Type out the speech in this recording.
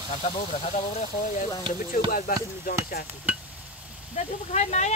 تا ببره، تا ببره، خو، یا چه از بس میزان شهر. ده تو بخوای.